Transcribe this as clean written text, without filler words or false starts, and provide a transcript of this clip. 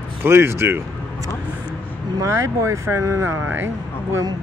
Please do. My boyfriend and I, when